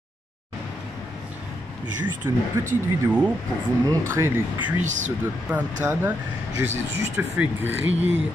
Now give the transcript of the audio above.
Juste une petite vidéo pour vous montrer les cuisses de pintade. Je les ai juste fait griller.